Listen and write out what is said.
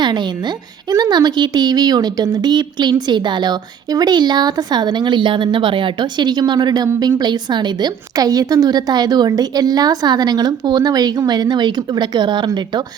ആണ് ഇന്ന് നമുക്ക് ഈ TV unit ഒന്ന് ഡീപ്പ് ക്ലീൻ ചെയ്താലോ? ഇവിടെ ഇല്ലാത്ത സാധനങ്ങളില്ലാന്ന് തന്നെ പറയാം കേട്ടോ. ശരിക്കും പറഞ്ഞൊരു ഡംപിങ് പ്ലേസ് ആണിത്. കയ്യെത്തും ദൂരത്തായതുകൊണ്ട് എല്ലാ സാധനങ്ങളും പോകുന്ന വഴിക്കും വരുന്ന വഴിക്കും ഇവിടെ കയറാറുണ്ട് കേട്ടോ.